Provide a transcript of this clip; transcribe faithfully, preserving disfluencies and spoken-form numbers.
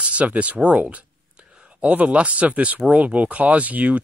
Of this world. All the lusts of this world will cause you